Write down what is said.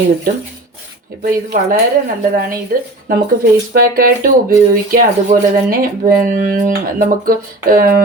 കിട്ടും. ഇപ്പോൾ ഇത് വളരെ നല്ലതാണ്. ഇത് നമുക്ക് ഫേസ് പാക്കായിട്ട് ഉപയോഗിക്കാം. അതുപോലെ തന്നെ നമുക്ക്.